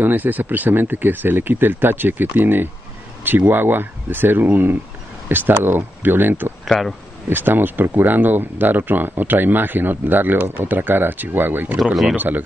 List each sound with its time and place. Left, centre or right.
0.0 s speech: right
6.6 s speech: centre
7.2 s speech: right
11.8 s speech: centre